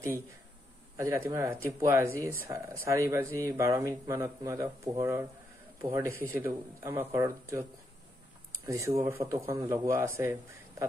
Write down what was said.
ৰাতি মানে ৰাতিপুৱা আজি 4 বাজি 12 মিনিট মানত মই এটা পোহৰ দেখিছিলোঁ। আমাৰ ঘৰত য'ত যীশু বাবাৰ ফটোখন লগোৱা আছে, তাত।